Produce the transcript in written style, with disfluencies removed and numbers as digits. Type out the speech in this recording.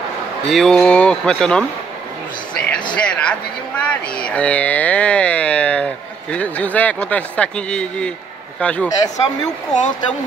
E o... como é teu nome? José Gerardo de Maria. É. José, quanto é esse saquinho de caju? É só 1.000 conto, é um